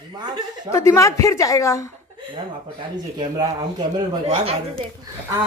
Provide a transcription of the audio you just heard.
तो दिमाग फिर जाएगा। मैम आप हटा लीजिए कैमरा, हम कैमरे में भगवान।